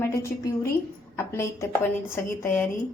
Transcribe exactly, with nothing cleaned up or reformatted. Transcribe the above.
टोमॅटोची प्युरी. आपल्या इथे पनीर सगळी तयारी.